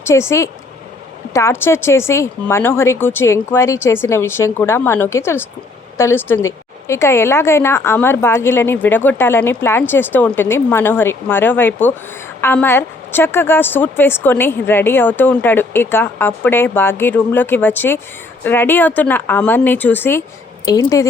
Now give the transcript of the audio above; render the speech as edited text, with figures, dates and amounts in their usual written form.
చేసి టార్చర్ చేసి మనోహరి గూర్చి ఎంక్వైరీ చేసిన విషయం కూడా మనోకి తెలుస్తుంది. ఇక ఎలాగైనా అమర్ బాగీలని విడగొట్టాలని ప్లాన్ చేస్తూ ఉంటుంది మనోహరి. మరోవైపు అమర్ చక్కగా సూట్ వేసుకొని రెడీ అవుతూ ఉంటాడు. ఇక అప్పుడే బాగీ రూమ్లోకి వచ్చి రెడీ అవుతున్న అమర్ని చూసి, ఏంటిది?